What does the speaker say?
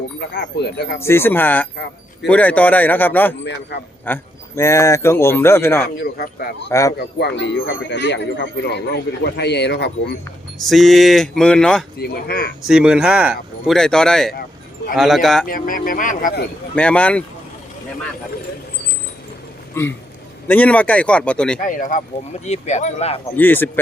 ผมราคาเปิดนะครับ 45 ครับ ผู้ใดต่อได้นะครับเนาะ แม่นครับ อ่ะแม่เครื่องอมเด้อพี่น้อง อยู่ครับแต่ ครับ กับกว้างดีอยู่ครับเป็นแต่เลี้ยงอยู่ครับพี่น้องน้องเป็นกล้วยไทยใหญ่เนาะครับผม 40,000เนาะ 45,000 45,000ผู้ใดต่อได้ ครับ เอาละกะ แม่ม่านครับนี่ แม่มัน แม่ม่านครับ ได้ยินว่าใกล้คลอดบ่ตัวนี้ ใกล้แล้วครับผมวันที่8 ตุลาครับ 28